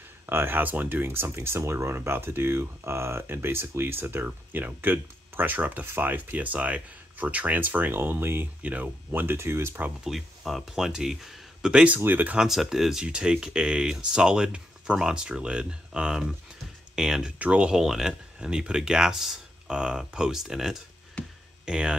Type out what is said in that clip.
Has one doing something similar to what I'm about to do, and basically said they're, you know, good pressure up to 5 PSI for transferring only. You know, 1 to 2 is probably plenty. But basically the concept is you take a solid Fermonster lid and drill a hole in it, and you put a gas post in it, and